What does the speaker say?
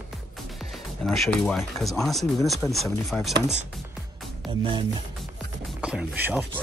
And I'll show you why. Because honestly, we're gonna spend 75 cents and then clearing the shelf, bro.